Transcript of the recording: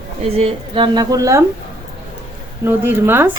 এই যে রান্না করলাম নদীর মাছ।